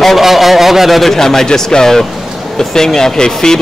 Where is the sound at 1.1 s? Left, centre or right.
Centre.